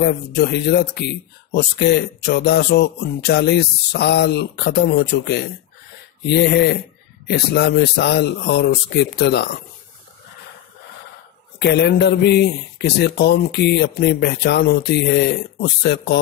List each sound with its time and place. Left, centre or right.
0.0 s speech: left
11.6 s speech: left